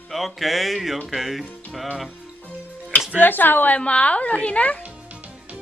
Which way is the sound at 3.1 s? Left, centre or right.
Left.